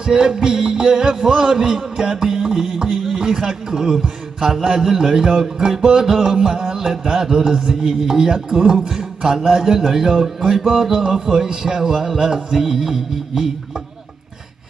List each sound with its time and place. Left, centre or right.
0.0 s a man's voice: right
10.9 s a man's voice: right